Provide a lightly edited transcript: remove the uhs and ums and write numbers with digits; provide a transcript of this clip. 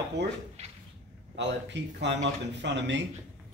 Outboard. I'll let Pete climb up in front of me.